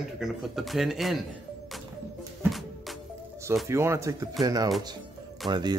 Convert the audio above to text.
We're gonna put the pin in. So if you want to take the pin out, one of these.